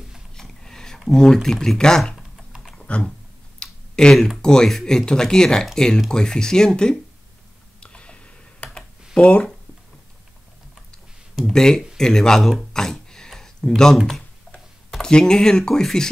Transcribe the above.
Multiplicar, vamos, esto de aquí era el coeficiente por b elevado a i, donde ¿quién es el coeficiente?